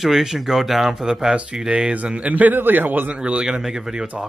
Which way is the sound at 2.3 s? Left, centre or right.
Right.